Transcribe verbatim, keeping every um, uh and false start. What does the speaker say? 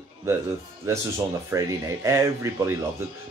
The, the, this is on the Friday night. Everybody loved it.